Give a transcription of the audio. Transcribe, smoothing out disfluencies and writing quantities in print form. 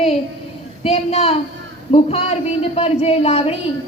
તેમના મુખારવિંદ પર જે લાગણી.